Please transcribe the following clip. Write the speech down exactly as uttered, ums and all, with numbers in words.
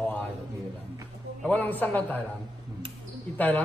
就对啦。啊，我拢送到台南，伊台南。